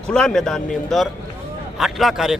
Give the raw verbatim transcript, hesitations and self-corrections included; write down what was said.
ખુલ્લા મેદાનની અંદર આટલા કાર્ય.